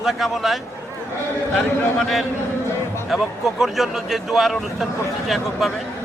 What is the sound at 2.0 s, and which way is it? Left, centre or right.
A man's voice, centre.